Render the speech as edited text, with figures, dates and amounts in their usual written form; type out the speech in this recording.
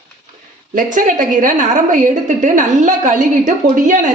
லட்சக்கட்டை கீரை நரம்பை எடுத்துட்டு நல்லா கழுவிட்டு பொடியாக.